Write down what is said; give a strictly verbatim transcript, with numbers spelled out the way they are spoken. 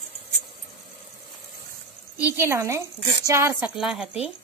ई के लाने जो चार सकला हते।